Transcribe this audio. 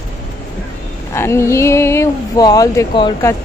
And ये wall decor का।